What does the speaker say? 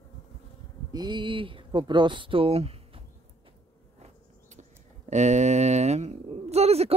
I po prostu zaryzykowałem.